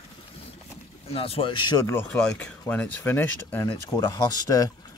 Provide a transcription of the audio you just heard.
And that's what it should look like when it's finished, and it's called a hosta.